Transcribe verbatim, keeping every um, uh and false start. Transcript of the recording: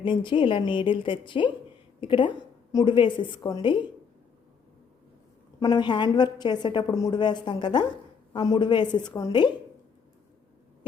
నుంచి ఇలా నీడిల్ తెచ్చి ఇక్కడ ముడి వేసేసుకోండి. మనం హ్యాండ్ వర్క్ చేసేటప్పుడు ముడి వేస్తాం కదా, ఆ ముడి వేసేసుకోండి.